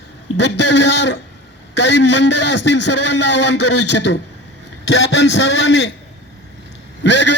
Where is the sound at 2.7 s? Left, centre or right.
Left.